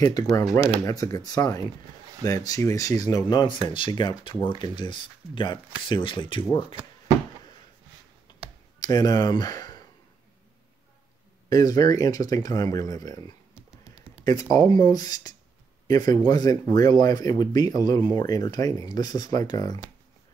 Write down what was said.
Hit the ground running. That's a good sign that she's no nonsense. She got to work and just got seriously to work. And it is a very interesting time we live in. It's almost, if it wasn't real life, it would be a little more entertaining. This is like a